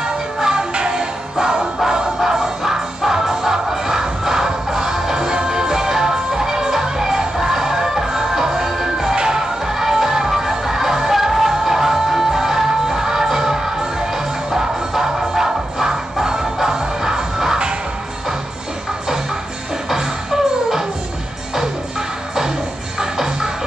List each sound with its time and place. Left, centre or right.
0.4 s music: centre
19.9 s music: centre
22.9 s music: centre